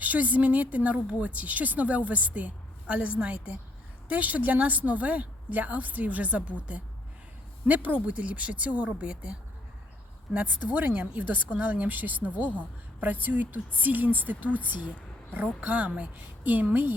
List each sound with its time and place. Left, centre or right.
0.0 s speech: right
10.3 s speech: right